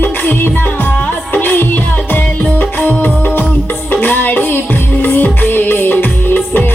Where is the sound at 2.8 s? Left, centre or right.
Left.